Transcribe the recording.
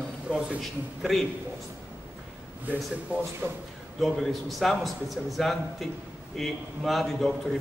Od prosječno 3%, 10% dobili su samo specijalizanti i mladi doktori.